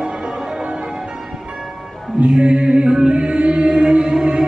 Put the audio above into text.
願。